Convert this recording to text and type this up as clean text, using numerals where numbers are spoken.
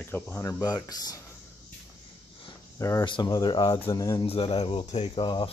A couple hundred bucks. There are some other odds and ends that I will take off.